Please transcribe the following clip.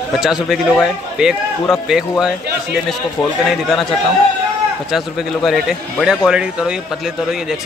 50 रुपये किलो का है। पैक पूरा पैक हुआ है, इसलिए मैं इसको खोल के नहीं दिखाना चाहता हूँ। 50 रुपये किलो का रेट है। बढ़िया क्वालिटी की तरोई है, पतले तरोई है, देख।